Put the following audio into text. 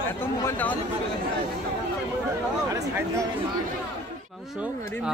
মাংস।